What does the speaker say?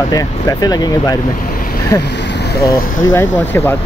आते हैं, पैसे लगेंगे बाहर में। तो अभी वहीं पहुँच के बात।